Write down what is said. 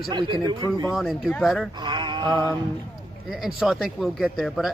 That we can improve on and do better. And so I think we'll get there. But